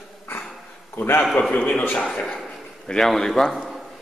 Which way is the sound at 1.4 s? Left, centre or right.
Left.